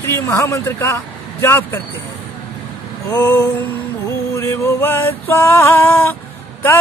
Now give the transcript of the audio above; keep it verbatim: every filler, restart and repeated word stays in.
महामंत्र का जाप करते हैं। ओम भूर्भुवः स्वाहा।